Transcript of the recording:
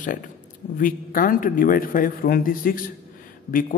Side. We can't divide 5 from the 6 because